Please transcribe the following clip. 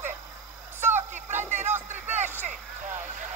So chi prende i nostri pesci!